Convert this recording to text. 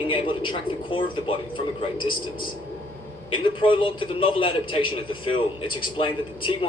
Able to track the core of the body from a great distance. In the prologue to the novel adaptation of the film, it's explained that the T1.